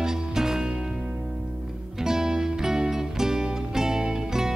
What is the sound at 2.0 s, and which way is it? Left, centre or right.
Music, centre.